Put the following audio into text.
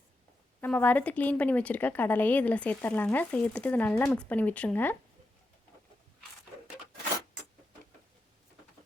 நம்ம வறுத்து க்ளீன் பண்ணி வச்சுருக்க கடலையை இதில் சேர்த்துடலாங்க. சேர்த்துட்டு இதை நல்லா மிக்ஸ் பண்ணி விட்டுருங்க.